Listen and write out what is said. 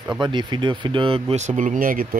apa di video-video gue sebelumnya gitu.